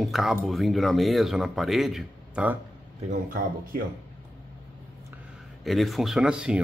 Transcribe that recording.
Um cabo vindo na mesa ou na parede, tá? Vou pegar um cabo aqui, ó. Ele funciona assim,